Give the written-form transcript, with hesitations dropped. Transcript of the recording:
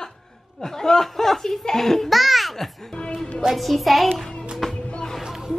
What'd she say? But. What'd she say?